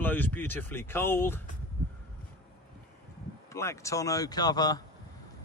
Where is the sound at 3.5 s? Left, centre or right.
Centre.